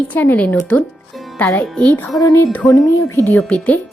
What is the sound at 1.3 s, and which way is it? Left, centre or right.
Speech, left.